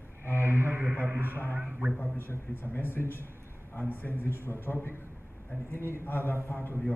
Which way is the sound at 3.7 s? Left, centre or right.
Left.